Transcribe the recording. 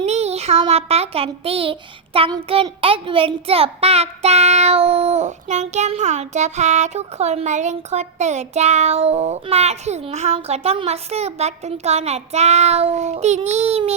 นี่เฮามาปะกั๋นตี้จังเกิลแอดเวนเจอร์ปาร์คเจ้า น้องแก้มหอมจะพาทุกคนมาเล่นโคสเตอร์เจ้า มาเถิงเฮาก็ต้องมาซื้อบัตรกั๋นก่อนนะเจ้า ตี้นี่ม